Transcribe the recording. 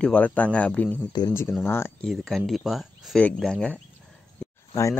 வளர்த்தாங்க அப்படின்னு நீங்கள் தெரிஞ்சுக்கணுன்னா இது கண்டிப்பாக ஃபேக் தாங்க. நான் என்ன